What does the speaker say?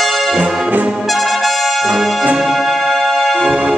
(no speech)